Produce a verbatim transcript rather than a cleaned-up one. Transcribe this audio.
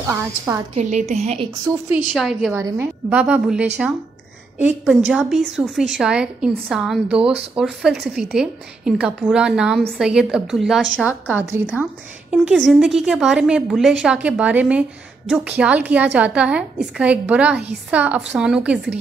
आज बात कर लेते हैं एक सूफ़ी शायर के बारे में। बाबा बुल्ले शाह एक पंजाबी सूफ़ी शायर, इंसान दोस्त और फ़लसफ़ी थे। इनका पूरा नाम सैयद अब्दुल्ला शाह कादरी था। इनकी ज़िंदगी के बारे में, बुल्ले शाह के बारे में जो ख्याल किया जाता है, इसका एक बड़ा हिस्सा अफसानों के ज़रिए।